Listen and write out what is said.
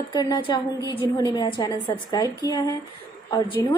करना चाहूँगी जिन्होंने मेरा चैनल सब्सक्राइब किया है और जिन्होंने।